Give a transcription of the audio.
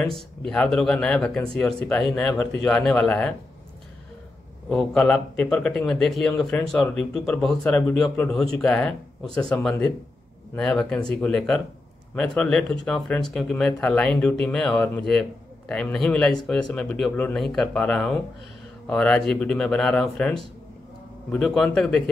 Friends, Bihar दरोगा नया vacancy और सिपाही नया भर्ती जो आने वाला है वो कल आप पेपर कटिंग में देख लिए होंगे फ्रेंड्स, और यूट्यूब पर बहुत सारा वीडियो अपलोड हो चुका है उससे संबंधित नया वैकेंसी को लेकर। मैं थोड़ा लेट हो चुका हूँ फ्रेंड्स, क्योंकि मैं था लाइन ड्यूटी में और मुझे टाइम नहीं मिला, जिसकी वजह से मैं वीडियो अपलोड नहीं कर पा रहा हूँ। और आज ये वीडियो मैं बना रहा हूँ फ्रेंड्स, वीडियो को अंत तक देखिए।